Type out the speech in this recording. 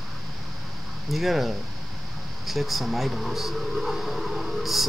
You gotta click some items.